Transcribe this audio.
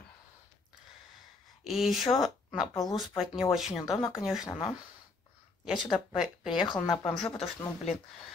И еще на полу спать не очень удобно, конечно, но я сюда приехал на ПМЖ, потому что, ну, блин,